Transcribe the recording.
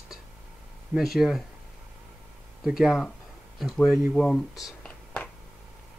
Measure the gap of where you want.